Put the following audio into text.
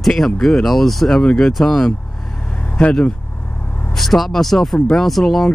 Damn good. I was having a good time. Had to stop myself from bouncing along.